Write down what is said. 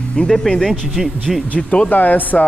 Independente de toda essa.